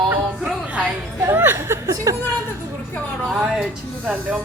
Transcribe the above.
그러면 다행이지. 친구들한테도 그렇게 말하. 아이, 친구들한테.